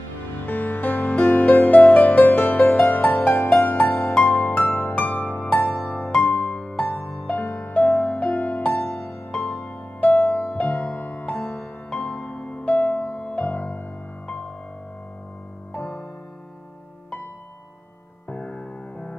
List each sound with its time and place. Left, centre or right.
0.5 s music: left
11.9 s music: left
14.2 s music: left
18.3 s music: left